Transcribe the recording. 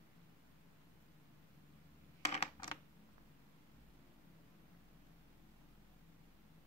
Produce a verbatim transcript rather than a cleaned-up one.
(no speech)